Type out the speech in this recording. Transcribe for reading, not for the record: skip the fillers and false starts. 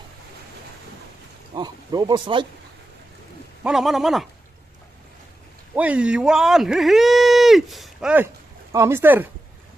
Ah, double strike. Mana, mana, mana? Woi, Iwan, hehe. Mister.